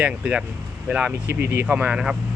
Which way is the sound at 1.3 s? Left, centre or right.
Right.